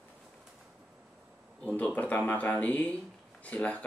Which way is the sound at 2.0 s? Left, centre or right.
Centre.